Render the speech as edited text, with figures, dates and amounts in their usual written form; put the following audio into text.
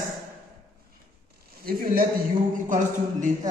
If you let u equals to